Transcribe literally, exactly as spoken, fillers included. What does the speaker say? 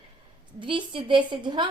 двісті десять грам.